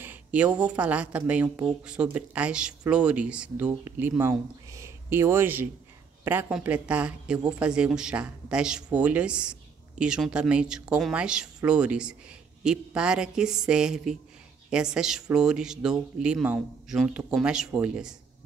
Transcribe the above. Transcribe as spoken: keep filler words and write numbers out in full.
E eu vou falar também um pouco sobre as flores do limão. E hoje, para completar, eu vou fazer um chá das folhas e juntamente com mais flores. E para que serve essas flores do limão junto com as folhas.